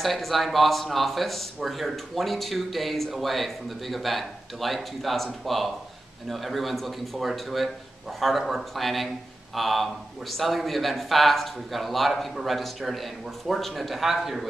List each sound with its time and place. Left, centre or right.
0.0 s speech: centre